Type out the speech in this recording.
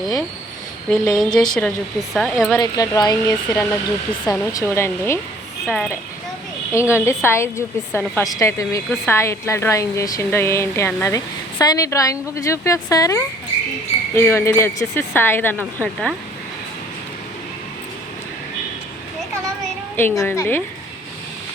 వీళ్ళు ఏం చేసిరో చూపిస్తా, ఎవరు ఎట్లా డ్రాయింగ్ చేసిరో అన్నది చూపిస్తాను చూడండి. సరే ఇంకోండి సాయి చూపిస్తాను ఫస్ట్ అయితే మీకు. సాయి ఎట్లా డ్రాయింగ్ చేసిండో ఏంటి అన్నది. సాయి నీ డ్రాయింగ్ బుక్ చూపి ఒకసారి. ఇదిగోండి, ఇది వచ్చేసి సాయిది అన్నమాట. ఇంకోండి.